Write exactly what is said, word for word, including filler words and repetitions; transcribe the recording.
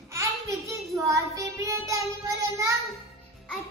And which is your favorite animal, Anang? A